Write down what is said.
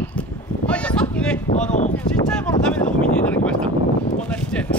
はい、じゃあさっきね、ちっちゃいもの食べるとこ見ていただきました。こんなちっちゃいやつ。